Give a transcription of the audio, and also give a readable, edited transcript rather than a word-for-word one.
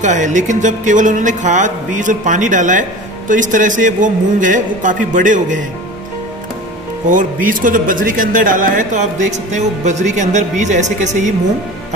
का है। लेकिन जब केवल उन्होंने खाद, बीज और पानी डाला है तो इस तरह से वो मूंग है वो काफ़ी बड़े हो गए हैं। और बीज को जब बजरी के अंदर डाला है तो आप देख सकते हैं वो बजरी के अंदर बीज ऐसे कैसे ही मूंग।